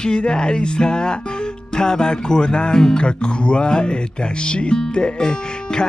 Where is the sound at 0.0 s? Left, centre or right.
Left.